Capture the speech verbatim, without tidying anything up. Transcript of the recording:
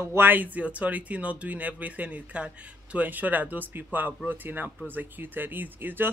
Why is the authority not doing everything it can to ensure that those people are brought in and prosecuted? It's, it's just